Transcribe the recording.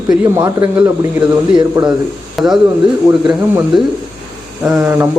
பெரிய மாற்றங்கள் அப்படிங்கிறது வந்து ஏற்படாது. அதாவது வந்து ஒரு கிரகம் வந்து நம்ம